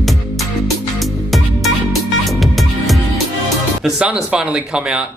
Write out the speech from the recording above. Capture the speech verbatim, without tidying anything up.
The sun has finally come out.